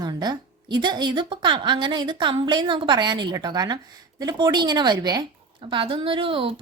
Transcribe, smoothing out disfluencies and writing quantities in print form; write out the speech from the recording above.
ഉണ്ട്. ഇതിപ്പോൾ അങ്ങനെ ഇത് കംപ്ലൈൻറ്റ് നമുക്ക് പറയാനില്ല കേട്ടോ. കാരണം ഇതിൽ പൊടി ഇങ്ങനെ വരുവേ, അപ്പോൾ അതൊന്നൊരു.